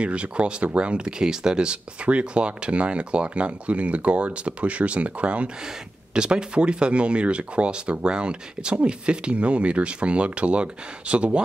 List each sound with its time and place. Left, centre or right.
0.0 s speech: right
6.1 s speech: right